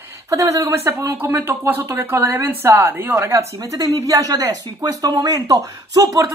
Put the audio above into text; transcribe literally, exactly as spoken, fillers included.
Fatemi sapere come sempre con un commento qua sotto che cosa ne pensate. Io ragazzi, mettete mi piace adesso, in questo momento, supportate.